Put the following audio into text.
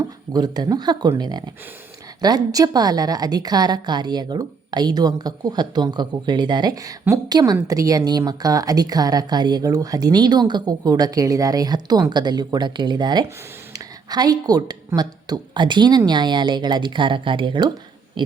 ಗುರುತನ್ನು ಹಾಕ್ಕೊಂಡಿದ್ದೇನೆ. ರಾಜ್ಯಪಾಲರ ಅಧಿಕಾರ ಕಾರ್ಯಗಳು 5 ಅಂಕಕ್ಕೂ 10 ಅಂಕಕ್ಕೂ ಕೇಳಿದ್ದಾರೆ. ಮುಖ್ಯಮಂತ್ರಿಯ ನೇಮಕ ಅಧಿಕಾರ ಕಾರ್ಯಗಳು 15 ಅಂಕಕ್ಕೂ ಕೂಡ ಕೇಳಿದ್ದಾರೆ, 10 ಅಂಕದಲ್ಲಿಯೂ ಕೂಡ ಕೇಳಿದ್ದಾರೆ. ಹೈಕೋರ್ಟ್ ಮತ್ತು ಅಧೀನ ನ್ಯಾಯಾಲಯಗಳ ಅಧಿಕಾರ ಕಾರ್ಯಗಳು.